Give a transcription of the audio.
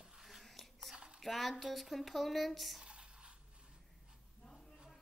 Let's drag those components.